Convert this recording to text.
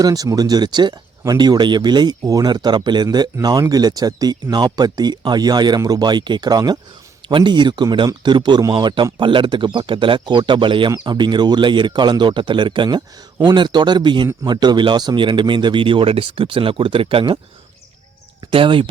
Insurance முடிஞ்சிருச்சு. வண்டியுடைய விலை ஓனர் தரப்பிலிருந்து 4,45,000 ரூபாய் கேட்குறாங்க. வண்டி இருக்கும் இடம் திருப்பூர் மாவட்டம் பல்லடத்துக்கு பக்கத்தில் கோட்டபாளையம் அப்படிங்கிற ஊரில் எருக்காலந்தோட்டத்தில் இருக்காங்க. ஓனர் தொடர்பு எண் மற்றும் விலாசம் இரண்டுமே இந்த வீடியோவோட டிஸ்கிரிப்ஷனில் கொடுத்துருக்காங்க. தேவை.